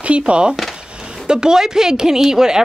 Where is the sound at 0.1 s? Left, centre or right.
Right.